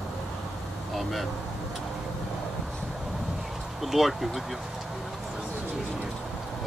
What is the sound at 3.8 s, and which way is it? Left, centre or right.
Speech, centre.